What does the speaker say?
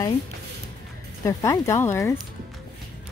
They're $5.